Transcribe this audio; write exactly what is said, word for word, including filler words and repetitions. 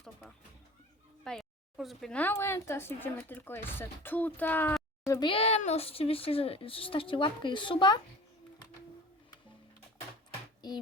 Dobra. Bye. Pozbierałem, teraz idziemy tylko jeszcze tutaj. Zrobiłem, oczywiście zostawcie łapkę i suba. I